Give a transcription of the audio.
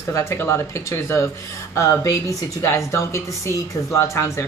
Because I take a lot of pictures of babies that you guys don't get to see, because a lot of times they're